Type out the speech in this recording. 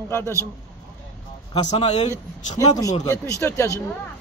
Kardeşim. Ha sana ev çıkmadı mı oradan? 74 yaşında.